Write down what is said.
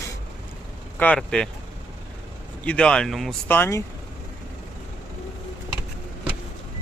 Карти в ідеальному стані.